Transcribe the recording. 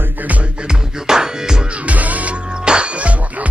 Banging, banging on your radio.